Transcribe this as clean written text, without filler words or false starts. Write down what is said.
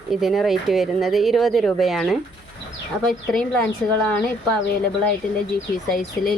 ഇതിന് റേറ്റ് വരുന്നത് 20 രൂപയാണ്. അപ്പോൾ ഇത്രയും പ്ലാന്റ്സുകളാണ് ഇപ്പോൾ അവൈലബിൾ ആയിട്ടുള്ള ജിഫി സൈസിൽ.